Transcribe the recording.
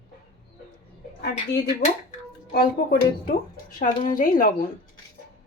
আর দিয়ে দিব অল্প করে একটু স্বাদ অনুযায়ী লবণ।